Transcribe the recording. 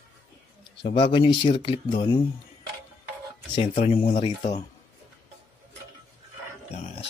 So bago nyo i-circlip doon, sentro nyo muna rito.